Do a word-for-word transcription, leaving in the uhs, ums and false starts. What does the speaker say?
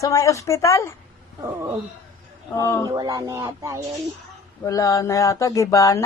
Sa may ospital? Oo. Oh. Ay, wala na yata yun. Wala na yata, giba na.